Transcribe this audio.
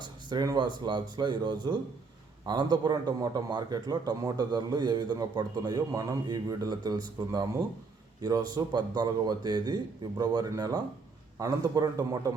శ్రీనివాస్ వ్లాగ్స్లో ఈరోజు అనంతపురం టమోటా మార్కెట్లో టమోటా ధరలు ఏ విధంగా పడుతున్నాయో మనం ఈ వీడియోలో తెలుసుకుందాము. ఈరోజు 14వ తేదీ ఫిబ్రవరి నెల అనంతపురం టమోటా.